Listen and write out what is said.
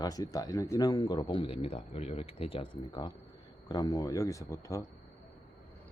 갈 수 있다. 이런 거로 보면 됩니다. 이렇게 되지 않습니까? 그럼 뭐 여기서부터.